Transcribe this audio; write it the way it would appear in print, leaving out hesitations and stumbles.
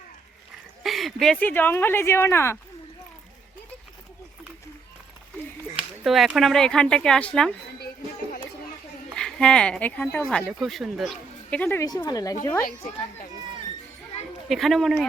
বেশি জঙ্গলে যেও না। তো এখন আমরা এখানটাকে আসলাম। হ্যাঁ, এখানটাও ভালো, খুব সুন্দর। এখানটা বেশি ভালো লাগছে বল। এখানে মনে হয়।